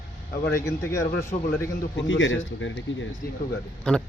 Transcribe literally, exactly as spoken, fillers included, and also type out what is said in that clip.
আবার এখান থেকে তারপরে সবলেরই কিন্তু ফোন করছে। কি গাড়ি আসলো? গাড়িটা কি গাড়ি আসলো? ইকো গাড়ি। মানে।